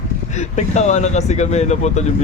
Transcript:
Nagtawa na kasi kami, naputol yung